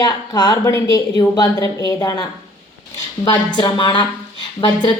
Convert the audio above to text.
കാർബണിന്റെ രൂപാന്തരം ഏതാണ്? വജ്രമാണ്. വജ്ര.